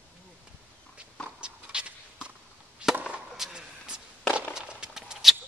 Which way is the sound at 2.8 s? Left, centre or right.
Centre.